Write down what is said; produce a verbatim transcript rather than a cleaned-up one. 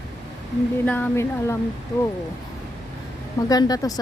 Hindi namin alam to. Maganda to sa